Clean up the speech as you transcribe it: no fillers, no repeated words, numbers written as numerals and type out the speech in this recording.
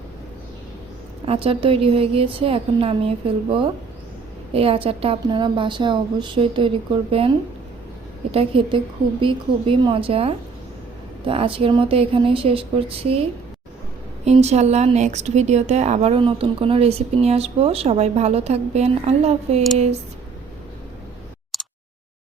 আচার তৈরি হয়ে গিয়েছে, এখন নামিয়ে ফেলবো। এই আচারটা আপনারা বাসায় অবশ্যই তৈরি করবেন, এটা খেতে খুবই খুবই মজা। তো আজকের মতো এখানেই শেষ করছি। ইনশাল্লাহ নেক্সট ভিডিওতে আবারও নতুন কোনো রেসিপি নিয়ে আসবো। সবাই ভালো থাকবেন। আল্লাহ হাফেজ।